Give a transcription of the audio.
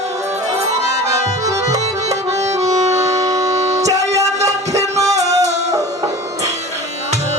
চাইয়া দেখে না।